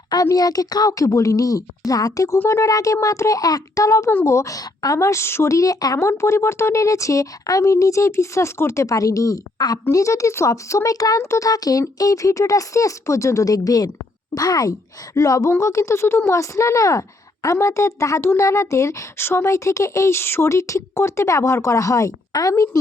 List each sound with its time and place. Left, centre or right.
0.1 s a woman's voice: left